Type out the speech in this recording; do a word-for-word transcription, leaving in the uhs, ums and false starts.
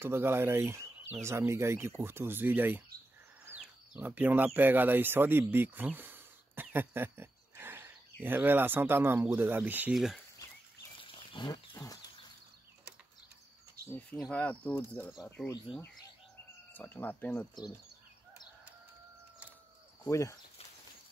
Toda a galera aí, meus amigos aí que curtem os vídeos aí. Lampião na pegada aí, só de bico, viu? E revelação tá numa muda da bexiga. Enfim, vai a todos, galera, pra todos, viu? Sorte na pena toda. Cuida.